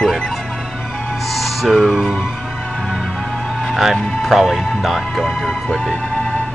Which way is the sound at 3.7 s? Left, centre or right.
Centre.